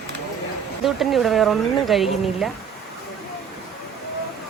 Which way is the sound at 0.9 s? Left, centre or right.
Centre.